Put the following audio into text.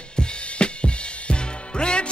Rich.